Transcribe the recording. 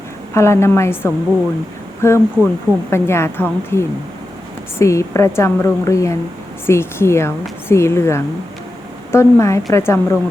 พลานามัยสมบูรณ์ เพิ่มพูนภูมิปัญญาท้องถิ่น สีประจำโรงเรียน สีเขียว สีเหลือง ต้นไม้ประจำโรง